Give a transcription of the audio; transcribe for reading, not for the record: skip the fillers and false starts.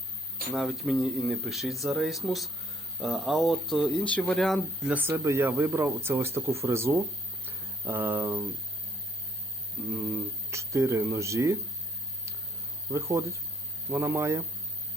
Навіть мені і не пишіть за рейсмус. А от інший варіант для себе я вибрав, це ось таку фрезу. Чотири ножі виходить, вона має.